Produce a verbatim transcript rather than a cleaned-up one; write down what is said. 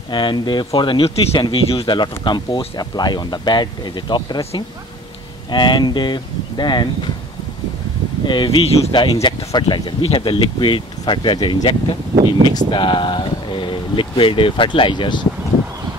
And uh, for the nutrition, we use a lot of compost, apply on the bed as a top dressing. And uh, then uh, we use the injector fertilizer. We have the liquid fertilizer injector. We mix the uh, liquid fertilizers.